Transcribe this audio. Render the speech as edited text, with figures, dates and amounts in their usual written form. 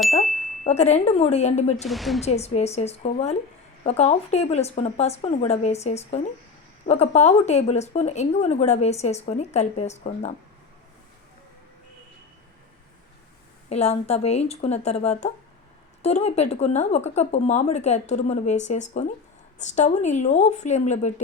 ఒక 2-3 ఎండుమిర్చిని తుంచేసి వేసేసుకోవాలి. ఒక half table spoon పసుపును కూడా వేసేసుకొని ఒక పావు టేబుల్ స్పూన్ ఇంగువను కూడా వేసేసుకొని కలిపేసుకుందాం. ఇలా అంతా వేయించుకున్న తర్వాత తురిమి పెట్టుకున్న 1 కప్పు మామిడికాయ తురుమును వేసేసుకొని స్టవ్ని లో ఫ్లేమ్లో పెట్టి.